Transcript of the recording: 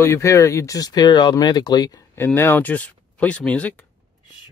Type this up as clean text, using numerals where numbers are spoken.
You just pair it automatically, and now just play some music.